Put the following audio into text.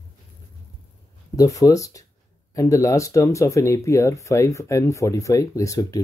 The first and the last terms of an AP are 5 and 45 respectively.